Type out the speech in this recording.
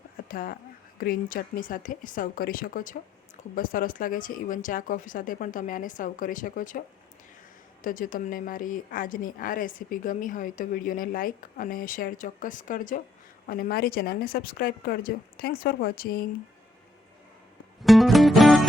અથવા ગ્રીન ચટણી સાથે સર્વ કરી શકો છો. ખૂબ જ સરસ લાગે છે. ઇવન ચા કોફી સાથે પણ તમે આને સર્વ કરી શકો છો. તો જો તમને મારી આજની આ રેસીપી ગમી હોય તો વિડીયોને લાઇક અને શેર ચોક્કસ કરજો અને મારી ચેનલને સબસ્ક્રાઈબ કરજો. Thanks for watching.